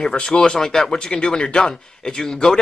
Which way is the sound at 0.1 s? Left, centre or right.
Left.